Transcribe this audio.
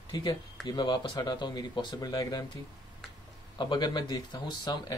ठीक है, ये मैं वापस हटाता हूँ, मेरी पॉसिबल डायग्राम थी। अब अगर मैं देखता हूँ सम।